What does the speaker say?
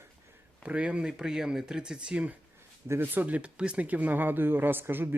Приємний, приємний. 37 900 для підписників, нагадую, раз скажу.